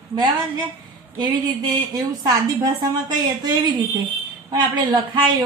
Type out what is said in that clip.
બરાબર છે? એવી રીતે, એવું સાદી ભાષામાં કહીએ તો એવી રીતે, પણ આપણે લખાય.